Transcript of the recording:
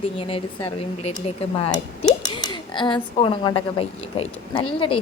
ഇതിങ്ങനെ ഒരു സർവിങ് പ്ലേറ്റിലേക്ക് മാറ്റി സ്പൂണും കൊണ്ടൊക്കെ പയ്യെ കഴിക്കും. നല്ല.